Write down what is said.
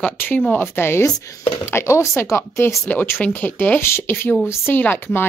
Got two more of those. I also got this little trinket dish. If you'll see like my